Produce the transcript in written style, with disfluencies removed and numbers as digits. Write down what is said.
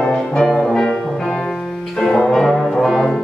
(no speech)